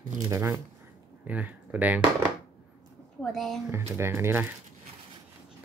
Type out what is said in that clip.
มีอะไรบ้าง นี่อะไรตัวแดง หัวแดง อ่ะตัวแดงอันนี้อะไร